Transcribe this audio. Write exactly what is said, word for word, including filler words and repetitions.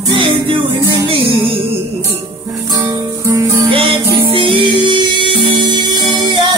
Been doing to me? Can't you see?